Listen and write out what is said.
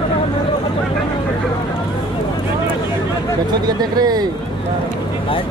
পেছন দিকে দেখ রে।